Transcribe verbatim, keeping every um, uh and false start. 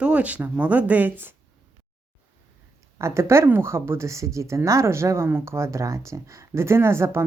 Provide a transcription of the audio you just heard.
Точно, молодець. А тепер муха буде сидіти на рожевому квадраті. Дитина запам'ятала.